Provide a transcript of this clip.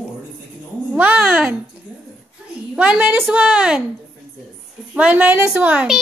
1. 1 minus 1. 1 minus 1.